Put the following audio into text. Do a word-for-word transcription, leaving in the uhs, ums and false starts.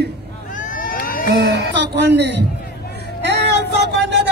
Alpha Condé. Eh, Alpha Condé.